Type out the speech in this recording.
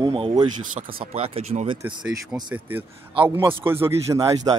Uma hoje, só que essa placa é de 96, com certeza. Algumas coisas originais da